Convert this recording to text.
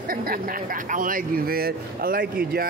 I like you, man. I like you, John.